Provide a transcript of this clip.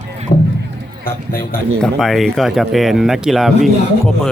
ครับในโอกาส ต่อไปก็จะเป็นนักกีฬาวิ่งโคเพ